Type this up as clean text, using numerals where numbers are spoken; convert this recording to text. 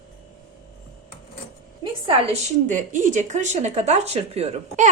Mikserle şimdi iyice karışana kadar çırpıyorum.